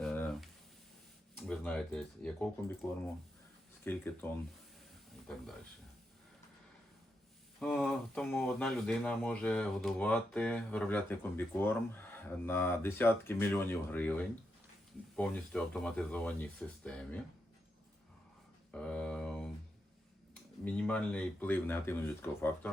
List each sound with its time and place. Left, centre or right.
0.0 s a sound: centre
1.4 s speech: centre
3.8 s speech: centre
7.6 s speech: centre
18.7 s a sound: centre
20.7 s speech: centre